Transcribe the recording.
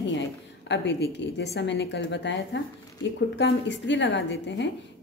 नहीं आए। अब ये देखिए, जैसा मैंने कल बताया था, ये खुटका हम इसलिए लगा देते हैं।